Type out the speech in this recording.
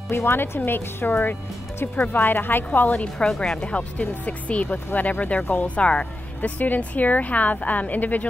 We wanted to make sure to provide a high quality program to help students succeed with whatever their goals are. The students here have individual